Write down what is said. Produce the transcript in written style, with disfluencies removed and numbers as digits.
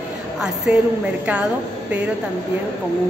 Hacer un mercado, pero también con un